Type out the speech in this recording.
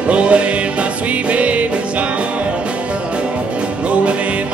Rolling in my sweet baby's arms. Rolling in.